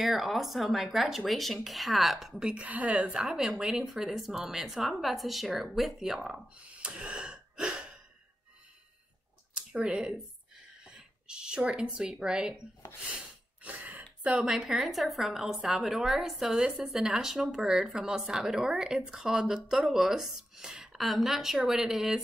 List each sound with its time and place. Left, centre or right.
0.0 s a woman's voice: centre
6.8 s a sound: centre
9.6 s speech: centre
13.6 s throat clearing: right
14.2 s a woman's voice: centre